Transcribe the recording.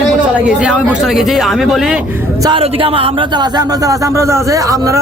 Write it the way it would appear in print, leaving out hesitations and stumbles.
চালা গেছি, আমি বসে গেছি, আমি বলি চার ওদিকে আমরা চালাচ্ছে, আমরা চালাচ্ছে, আমরা চালাচ্ছে, আপনারা।